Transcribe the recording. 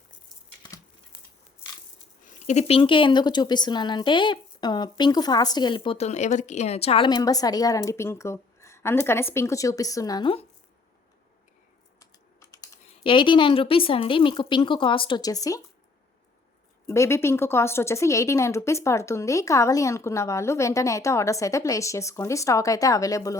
ఇది పింకే ఎందుకు చూపిస్తున్నానంటే పింక్ ఫాస్ట్గా వెళ్ళిపోతుంది. ఎవరికి చాలా మెంబర్స్ అడిగారండి పింక్, అందుకనేసి పింక్ చూపిస్తున్నాను. 89 రూపీస్ అండి మీకు పింక్ కాస్ట్ వచ్చేసి. Baby pink cost వచ్చేసి 89 రూపీస్ పడుతుంది. కావాలి అనుకున్న వాళ్ళు వెంటనే అయితే ఆర్డర్స్ అయితే ప్లేస్ చేసుకోండి. స్టాక్ అయితే అవైలబుల్.